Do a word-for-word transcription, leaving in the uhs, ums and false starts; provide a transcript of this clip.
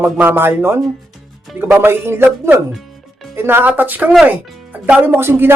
Magmamahal nun? Hindi ka ba mai-in love nun? Eh, na-attach ka nga eh. Ang dami mo kasing ginagawa.